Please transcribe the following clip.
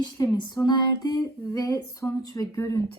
İşlemin sona erdi ve sonuç ve görüntü.